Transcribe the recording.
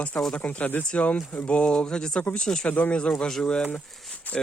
Stało taką tradycją, bo w zasadzie całkowicie nieświadomie zauważyłem,